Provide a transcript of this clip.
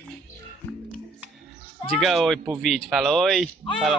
Diga oi pro vídeo. Fala oi. Fala.